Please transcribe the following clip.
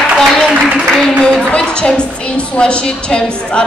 ძალიან დიდი წვლილი მიუძღვით ჩემს წინსვლაში, ჩემს.